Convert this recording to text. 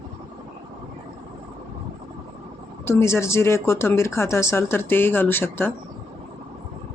तुम्ही जर जिरे कोथिंबीर खात असाल तर तेही घालू शकता.